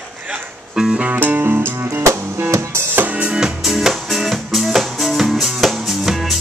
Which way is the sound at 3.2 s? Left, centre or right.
Centre.